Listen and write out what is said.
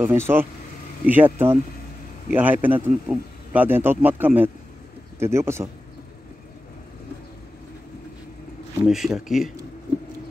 Eu venho só injetando e ela vai penetrando para dentro automaticamente. Entendeu, pessoal? Vou mexer aqui.